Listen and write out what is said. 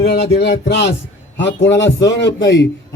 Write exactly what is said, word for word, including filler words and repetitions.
दिलेला त्रास हा कोणाला सहन होत नाही.